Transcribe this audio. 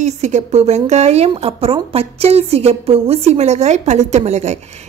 சிகப்பு வெங்காயம், அப்புறம் பச்சை சிகப்பு ஊசி மிளகாய், பழுத்த மிளகாய்.